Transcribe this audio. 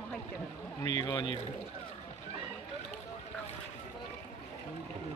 入ってるの？右側にいる。